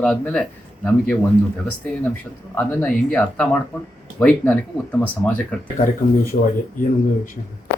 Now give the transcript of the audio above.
ಆದಮೇಲೆ ನಮಗೆ ಒಂದು ವ್ಯವಸ್ಥೆಯೇ ನಮ್ಮ ಶತ್ರು. ಅದನ್ನು ಹೆಂಗೆ ಅರ್ಥ ಮಾಡ್ಕೊಂಡು ವೈಜ್ಞಾನಿಕ ಉತ್ತಮ ಸಮಾಜ ಕಟ್ತೀವಿ. ಕಾರ್ಯಕ್ರಮದ ವಿಷಯವಾಗಿ ಏನೊಂದು ವಿಷಯ?